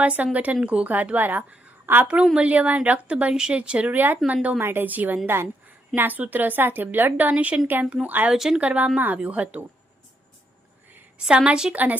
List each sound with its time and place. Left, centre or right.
0.0 s a woman's voice: right
3.9 s a woman's voice: right
5.6 s a woman's voice: right
8.3 s a woman's voice: centre
8.6 s a woman's voice: right
11.2 s a woman's voice: centre
11.7 s a woman's voice: right